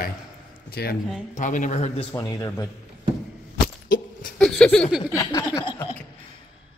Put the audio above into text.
Okay, I've probably never heard this one either, but. Okay.